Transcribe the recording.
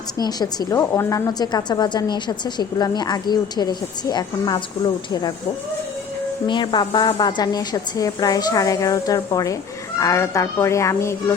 নিয়ে এসেছিল, অন্যান্য যে কাঁচা বাজার নিয়ে এসেছে সেগুলো আমি আগেই উঠিয়ে রেখেছি, এখন মাছগুলো উঠিয়ে রাখবো। মেয়ের বাবা বাজার নিয়ে এসেছে প্রায় 11:30টার পরে, আর তারপরে আমি এগুলো